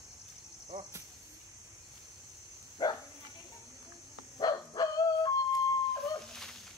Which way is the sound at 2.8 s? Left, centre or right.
Left.